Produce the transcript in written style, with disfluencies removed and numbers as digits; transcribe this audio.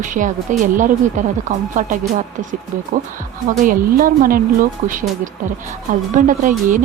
ಖುಷಿ ಆಗುತ್ತೆ. ಎಲ್ಲರಿಗೂ ಈ ಥರದ ಕಂಫರ್ಟಾಗಿರೋ ಅತ್ತೆ ಸಿಗಬೇಕು. ಆವಾಗ ಎಲ್ಲರ ಮನೆಯಲ್ಲೂ ಖುಷಿಯಾಗಿರ್ತಾರೆ. ಹಸ್ಬೆಂಡ್ ಹತ್ರ ಏನೇ.